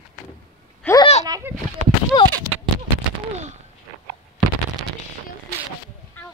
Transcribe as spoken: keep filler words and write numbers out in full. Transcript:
And I could still see I could still see it.